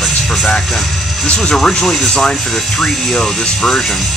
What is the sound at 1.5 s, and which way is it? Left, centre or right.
Speech, left.